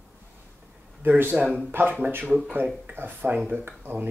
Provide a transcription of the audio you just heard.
There's Patrick Mitchell wrote quite a fine book on